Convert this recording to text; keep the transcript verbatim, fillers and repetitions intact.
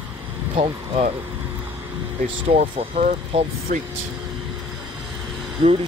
Pom, uh, a store for her, Pomfret. Rudy.